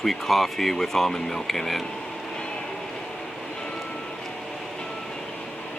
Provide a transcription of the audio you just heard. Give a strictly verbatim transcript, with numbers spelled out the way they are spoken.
Sweet coffee with almond milk in it.